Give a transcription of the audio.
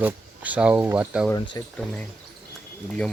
સાવ વાતાવરણ છે, તમે વીડિયો.